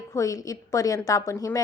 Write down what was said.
होईल इथपर्यंत आपण ही.